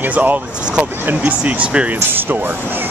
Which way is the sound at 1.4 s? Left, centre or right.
Right.